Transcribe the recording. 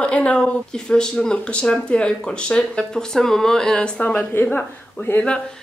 أنا وكيفاش لون القشرة نتاعي وكل شيء. Pour ce moment أنا نستعمل هذا وهذا.